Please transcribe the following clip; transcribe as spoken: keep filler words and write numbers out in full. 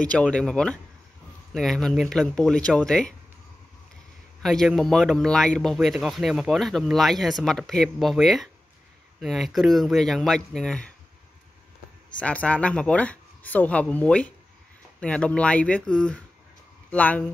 ចូលទេបងប្អូនណាហ្នឹងហើយมันមានភ្លើងពូលចូលទេហើយយើងមកមើលតម្លៃរបស់វាទាំងអស់គ្នាបងប្អូនណាតម្លៃហើយសមត្ថភាពរបស់វាហ្នឹងហើយគ្រឿងវាយ៉ាងម៉េចហ្នឹងហើយស្អាតស្អាតណាស់បងប្អូនណាសូន្យហុកប្រាំមួយហ្នឹងហើយតម្លៃវាគឺឡើង។